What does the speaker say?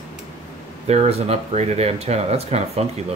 There is an upgraded antenna. That's kind of funky looking.